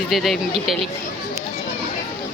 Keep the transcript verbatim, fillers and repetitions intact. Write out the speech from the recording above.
Dedim gidelim.